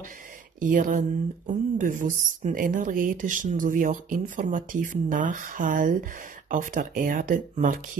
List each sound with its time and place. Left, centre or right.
0.6 s speech: right